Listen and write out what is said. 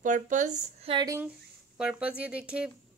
Purpose heading, purpose ये देखें।